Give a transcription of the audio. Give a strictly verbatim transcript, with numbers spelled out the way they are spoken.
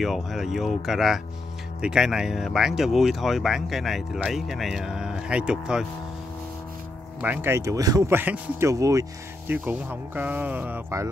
Hay là Yokara. Thì cây này bán cho vui thôi, bán cây này thì lấy cái này hai chục thôi. Bán cây chủ yếu bán cho vui chứ cũng không có phải.